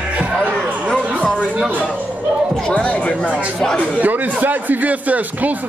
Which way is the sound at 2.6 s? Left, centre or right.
Centre.